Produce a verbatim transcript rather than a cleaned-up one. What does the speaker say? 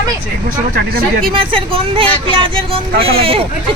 শুটকি মাছের গন্ধে, পেঁয়াজের গন্ধে।